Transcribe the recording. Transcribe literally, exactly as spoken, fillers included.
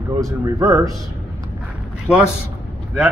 Goes in reverse, plus that.